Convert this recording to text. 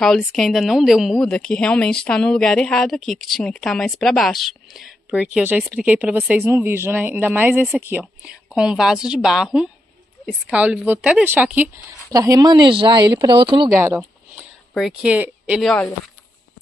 Caules que ainda não deu muda, que realmente tá no lugar errado aqui, que tinha que estar mais pra baixo. Porque eu já expliquei pra vocês num vídeo, né? Ainda mais esse aqui, ó, com um vaso de barro. Esse caule vou até deixar aqui pra remanejar ele pra outro lugar, ó. Porque ele, olha,